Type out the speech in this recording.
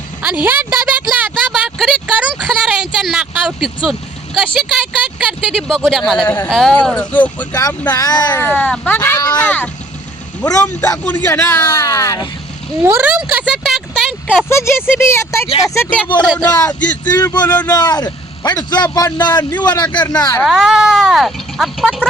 आणि ह्या डब्यातला आता भाकरी करून खाणार यांच्या नाकावर टिचून कशी काय काय करते ती बघू द्या मला बी. एवढं सोपं काम नाही. हा, बघायचं का? मुरुम टाकून घेणार. मुरुम कसं टाकताय, कसं जेसीबी येत आहे, कसं ट्रॅक्टर? बोलवणार, जेसीबी बोलवणार, फडसा पाडणार, निवारा करणार. पत्र.